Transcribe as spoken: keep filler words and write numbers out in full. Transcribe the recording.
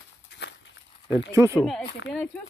El chuzo. El que tiene, el que tiene chuzo.